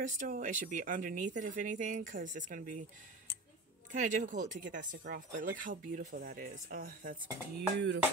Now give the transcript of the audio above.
Crystal. It should be underneath it, if anything, because it's going to be kind of difficult to get that sticker off. But look how beautiful that is. Oh, that's beautiful.